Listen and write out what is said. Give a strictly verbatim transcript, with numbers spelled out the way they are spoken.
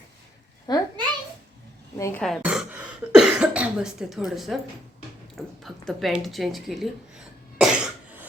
हां, नाही खाय. बसते थोडंसं, फक्त पॅन्ट चेंज केली.